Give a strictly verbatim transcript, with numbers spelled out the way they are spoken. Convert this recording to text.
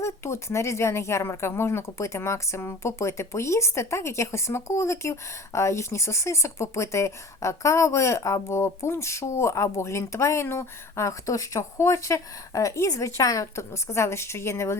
Тут на різдвяних ярмарках можна купити максимум попити, поїсти, так, якихось смаколиків, їхні сосисок, попити кави або пуншу, або глінтвейну, хто що хоче. І, звичайно, сказали, що є невеликі.